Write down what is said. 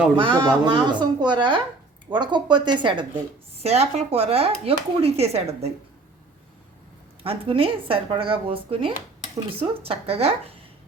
మాంసం కూర ఉడకకపోతే సెడద్ది, చేపల కూర ఎక్కువ ఉడికితే సెడద్ది. అందుకని సరిపడగా పోసుకుని పులుసు చక్కగా.